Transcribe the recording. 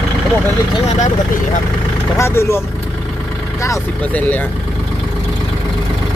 ระบบไฮดรอลิกใช้งานได้ปกติครับ สภาพโดยรวม 90%เลยฮะ